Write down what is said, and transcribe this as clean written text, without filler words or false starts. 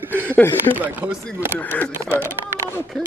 She's like, go sing with him first. She's like, oh, I don't care.